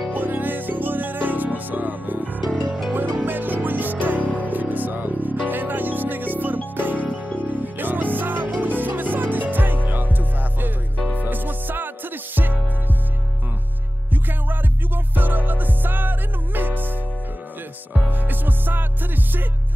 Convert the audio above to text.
What it is and what it ain't. It's one side, man. Where the magic where you stay. Keep it solid. And I use niggas for the bait. It's one side when we swim inside this tank. 2, 5, 4, 3, nigga. It's one side to the shit. You can't ride if you gon' feel the other side in the mix. Yeah. It's one side to the shit.